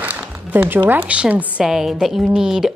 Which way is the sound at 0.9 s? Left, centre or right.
Centre.